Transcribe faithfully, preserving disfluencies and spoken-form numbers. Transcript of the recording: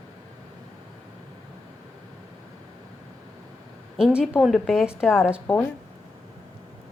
இஞ்சி பூண்டு பேஸ்ட்டு அரை ஸ்பூன்.